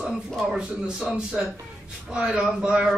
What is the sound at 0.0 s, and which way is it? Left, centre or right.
A man's voice, centre.